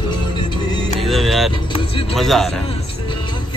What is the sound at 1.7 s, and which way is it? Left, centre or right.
Vehicle, centre.